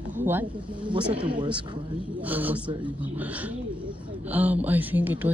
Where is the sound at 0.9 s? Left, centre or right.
Right.